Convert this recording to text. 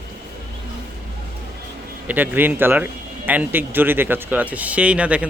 এটা green colour, antique জরিতে কাজ করা আছে, সেই না দেখেন।